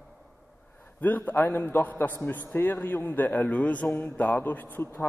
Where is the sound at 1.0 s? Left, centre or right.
Left.